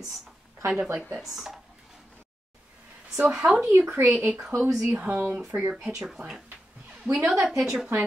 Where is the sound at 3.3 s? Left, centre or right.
Centre.